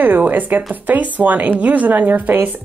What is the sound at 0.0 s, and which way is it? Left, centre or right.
Speech, right.